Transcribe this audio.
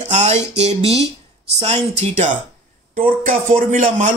I A B sine theta. Torque का formula मालूम।